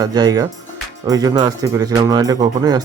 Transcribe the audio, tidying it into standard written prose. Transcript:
জায়গা, ওই জন্য আসতে পেরেছিলাম, নাহলে কখনোই।